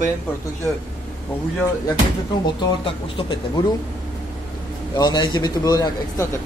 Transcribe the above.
Protože bohužel, jak bych vypnul motor, tak už topit nebudu. Jo, ne, že by to bylo nějak extra.